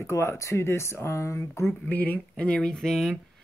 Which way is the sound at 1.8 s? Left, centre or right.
Left.